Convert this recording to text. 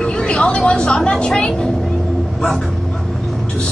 You the only ones on that train? Welcome to